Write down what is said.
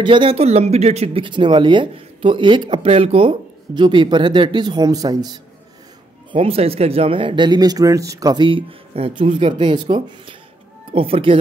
ज़्यादा है तो लंबी डेट शीट भी खींचने वाली है। तो 1 अप्रैल को जो पेपर है that is home science. Home science का एग्जाम है। दिल्ली में स्टूडेंट्स काफ़ी चूज़ करते हैं इसको, ऑफर किया।